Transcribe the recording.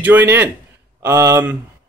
Join in.